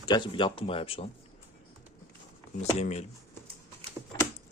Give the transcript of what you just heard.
Gerçi yaptım bayağı bir şey lan. Kırmızı yemeyelim.